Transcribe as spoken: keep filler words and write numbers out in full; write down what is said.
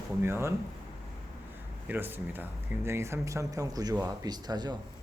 보면 이렇습니다. 굉장히 삼십삼 평 구조와 비슷하죠?